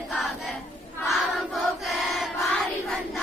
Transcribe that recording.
பாவம் போக்க பாரில் வந்தார்.